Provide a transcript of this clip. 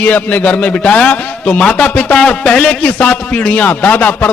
अपने घर में बिठाया तो माता पिता और पहले की 7 पीढ़ियां, दादा।